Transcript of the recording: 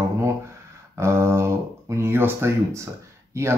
равно у нее остаются. И